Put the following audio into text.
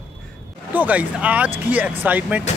तो गाइस आज की एक्साइटमेंट।